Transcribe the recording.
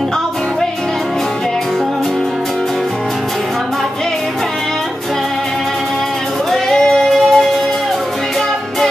I'll be waiting in Jackson behind my J-Pan fan. Well, we got.